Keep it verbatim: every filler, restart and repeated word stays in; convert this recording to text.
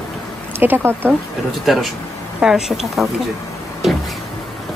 এটা কত? এটা হচ্ছে তেরোশো। তেরোশো টাকা, ওকে।